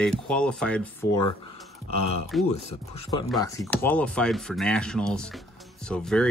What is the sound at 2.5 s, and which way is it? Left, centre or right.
Speech, centre.